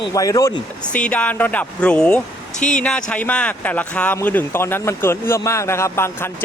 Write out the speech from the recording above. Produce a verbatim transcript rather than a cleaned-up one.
วัยรุ่น ซีดานระดับหรูที่น่าใช้มากแต่ราคามือหนึ่งตอนนั้นมันเกินเอื้อมมากนะครับ บางคัน